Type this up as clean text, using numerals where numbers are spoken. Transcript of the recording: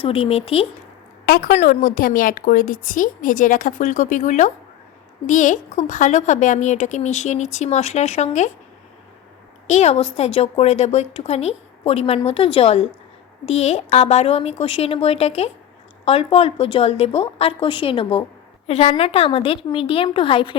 কসুরি মেথি। এখন ওর মধ্যে আমি অ্যাড করে দিচ্ছি ভেজে রাখা ফুলকপিগুলো। দিয়ে খুব ভালোভাবে আমি এটাকে মিশিয়ে নিচ্ছি মশলার সঙ্গে। এই অবস্থায় যোগ করে দেবো একটুখানি পরিমাণ মতো জল। দিয়ে আবারও আমি কষিয়ে নেবো এটাকে। অল্প অল্প জল দেব আর কষিয়ে নেব। রান্নাটা আমাদের medium to high flame.